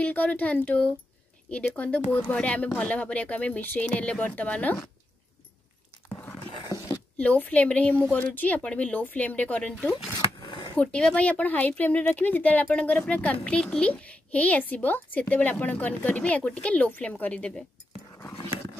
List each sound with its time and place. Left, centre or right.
0.0 s a child's voice: left
7.2 s a child's voice: left